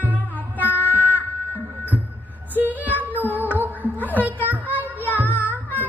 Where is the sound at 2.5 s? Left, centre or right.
Right.